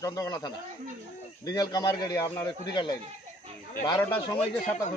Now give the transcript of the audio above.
চন্দ্রকোনা থানা, ডিঙ্গেল কামারগাড়ি, আপনার ওই কুটিকার লাইনে 12টার সময় যে সাপটা।